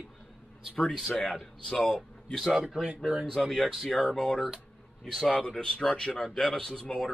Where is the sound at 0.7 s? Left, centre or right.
Centre.